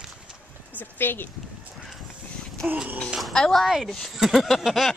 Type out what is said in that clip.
He's a faggot. I lied.